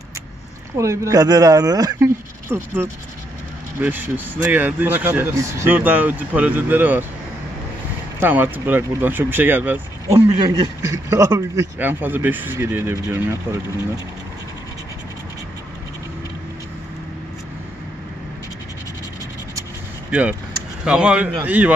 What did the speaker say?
Orayı biraz Kader anı. Tut tut. 500. Ne geldi? Hiçbir şey. Bırakabiliriz. Dur, daha para ödülleri var. Tamam artık bırak, buradan çok bir şey gelmez. 10 milyon gel. Abi En fazla 500 geliyor diye biliyorum ya para ödülünde. Yok. Ama iyi.